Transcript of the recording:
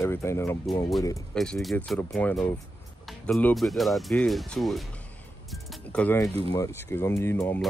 Everything that I'm doing with it. Basically get to the point of the little bit that I did to it, because I ain't do much, because I'm, you know, I'm